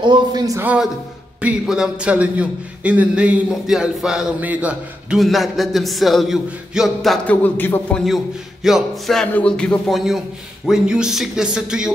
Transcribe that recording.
All things hard. People, I'm telling you, in the name of the Alpha and Omega, do not let them sell you. Your doctor will give up on you. Your family will give up on you. When you sick, they say to you,